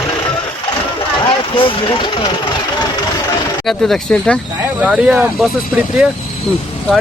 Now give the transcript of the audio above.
Accident? ಗಾಡಿಯ bus speed ಐತ್ರಿ.